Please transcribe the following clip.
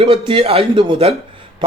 25 முதல்.